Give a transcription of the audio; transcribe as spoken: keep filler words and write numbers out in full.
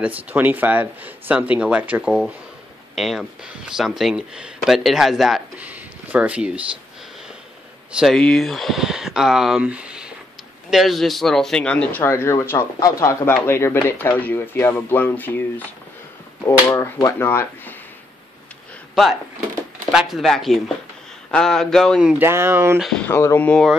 It's a twenty-five something electrical amp something, but it has that for a fuse. So you, um, there's this little thing on the charger, which I'll, I'll talk about later, but it tells you if you have a blown fuse or whatnot. But back to the vacuum. Uh, going down a little more.